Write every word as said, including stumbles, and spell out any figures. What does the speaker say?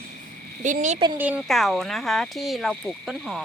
ดินนี้เป็นดินเก่านะคะ ที่เราปลูกต้นหอม